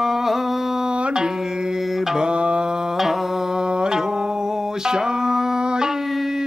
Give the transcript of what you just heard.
ればよしゃい。